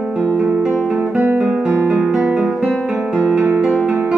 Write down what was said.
(no speech)